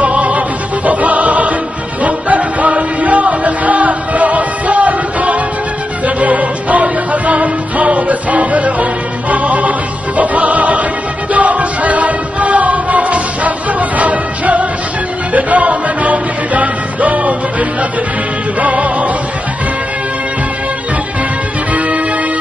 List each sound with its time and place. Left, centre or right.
0.0 s music: right
21.7 s music: right